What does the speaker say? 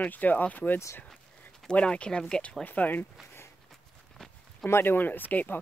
I'll just do it afterwards when I can ever get to my phone. I might do one at the skate park.